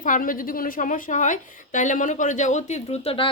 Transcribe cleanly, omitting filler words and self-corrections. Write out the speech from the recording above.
ফার্মে যদি কোনো সমস্যা হয় তাহলে মনে করো যে অতি দ্রুত।